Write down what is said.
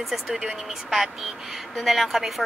Sa studio ni Miss Patty. Doon na lang kami for